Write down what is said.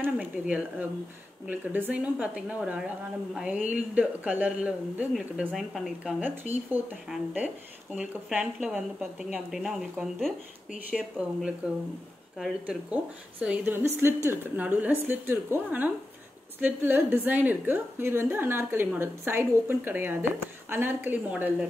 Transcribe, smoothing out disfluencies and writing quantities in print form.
Material. உங்களுக்கு டிசைனும் பார்த்தீங்கன்னா ஒரு அழகான மைல்டு கலரில் வந்து உங்களுக்கு டிசைன் பண்ணியிருக்காங்க. 3/4 ஹேண்டு. உங்களுக்கு ஃப்ரண்ட்டில் வந்து பார்த்தீங்க அப்படின்னா உங்களுக்கு வந்து we shape உங்களுக்கு கழுத்து இருக்கும். ஸோ இது வந்து ஸ்லிட் இருக்குது, நடுவில் ஸ்லிட் இருக்கும். ஆனால் ஸ்லிட்டில் டிசைன் இருக்குது. இது வந்து அனார்கலி model, side open கிடையாது, அனார்கலி மாடலில்.